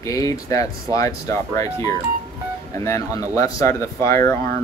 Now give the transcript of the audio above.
Gauge that slide stop right here. And then on the left side of the firearm,